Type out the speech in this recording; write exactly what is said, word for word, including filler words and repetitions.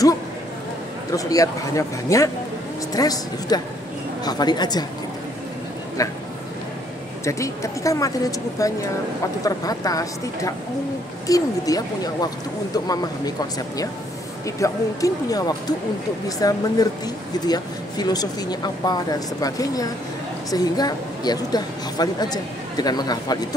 Duduk, terus lihat bahannya banyak, stres, ya sudah, hafalin aja gitu. Nah, jadi ketika materi cukup banyak, waktu terbatas, tidak mungkin gitu ya punya waktu untuk memahami konsepnya, tidak mungkin punya waktu untuk bisa mengerti gitu ya filosofinya apa dan sebagainya, sehingga ya sudah, hafalin aja. Dengan menghafal itu